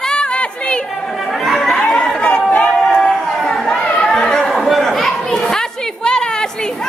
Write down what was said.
Ashley. Ashley, fuera, Ashley.